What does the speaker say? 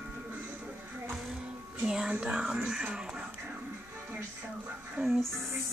And let me